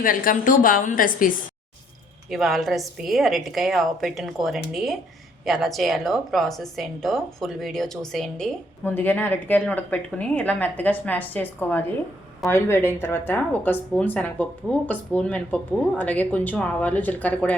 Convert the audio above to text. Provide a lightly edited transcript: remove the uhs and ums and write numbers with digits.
Welcome to Bhavan recipes. ఇవాళ recipe అరటికాయ ఆవపెట్టిన కూరండి. ఎలా చేయాలో ప్రాసెస్ ఏంటో ఫుల్ వీడియో చూసేయండి. ముందుగానే అరటికాయలను ఉడకపెట్టుకుని ఇలా మెత్తగా స్మాష్ చేసుకోవాలి. ఆయిల్ వేడైన తర్వాత ఒక స్పూన్ శనగపప్పు, ఒక స్పూన్ మినపప్పు, అలాగే కొంచెం ఆవాలు జీలకర్ర కూడా.